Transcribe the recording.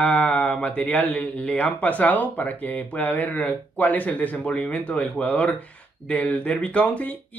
Material le han pasado para que pueda ver cuál es el desenvolvimiento del jugador del Derby County.